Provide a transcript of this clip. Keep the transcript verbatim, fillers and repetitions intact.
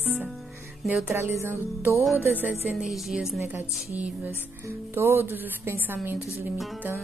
Neutralizando todas as energias negativas, todos os pensamentos limitantes.